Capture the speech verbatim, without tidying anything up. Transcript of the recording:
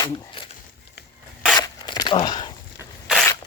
Ah.